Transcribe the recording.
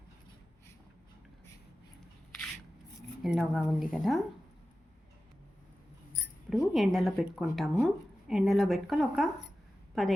ఎల్లోగా ఉంది కదా. ఇప్పుడు ఎండలో పెట్టుకుంటాము. ఎండలో పెట్టుకొని ఒక 15.